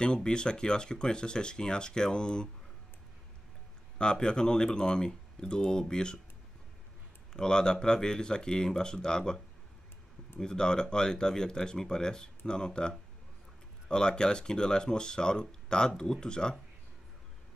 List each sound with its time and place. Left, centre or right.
0.0 s speech: left
4.0 s speech: left
7.3 s speech: centre
10.4 s speech: centre